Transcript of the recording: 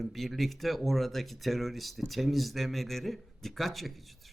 Birlikte oradaki teröristi temizlemeleri dikkat çekicidir.